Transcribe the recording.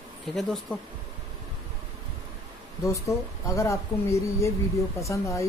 ठीक है दोस्तों, अगर आपको मेरी ये वीडियो पसंद आई।